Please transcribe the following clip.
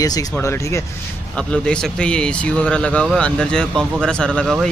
BS6 model है, ठीक है। आप लोग देख सकते हैं ये ECU वगैरह लगा हुआ है, अंदर जो है पंप वगैरह सारा लगा हुआ है।